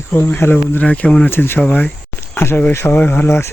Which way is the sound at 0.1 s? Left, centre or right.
Left.